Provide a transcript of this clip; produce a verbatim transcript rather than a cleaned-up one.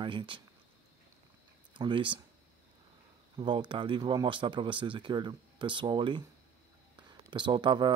Gente. Olha isso. Vou voltar ali, vou mostrar pra vocês aqui, olha, o pessoal ali. O pessoal tava